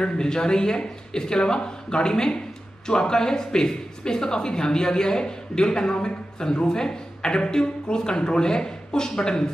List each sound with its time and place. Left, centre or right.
0.0 s a man's voice: left